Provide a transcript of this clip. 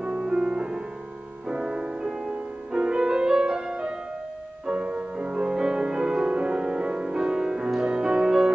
(no speech)